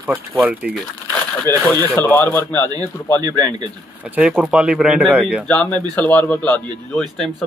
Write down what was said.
First quality के। अभी देखो ये सलवार वर्क में आ जाएंगे कृपाली ब्रांड के जी। अच्छा, ये कृपाली ब्रांड का है क्या? जाम में भी सलवार वर्क ला दिए जी, जो इस टाइम।